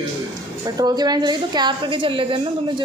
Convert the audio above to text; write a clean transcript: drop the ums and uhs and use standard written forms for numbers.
Petrol के बिना चलेगी तो कैब करके चल लेते हैं ना तुमने।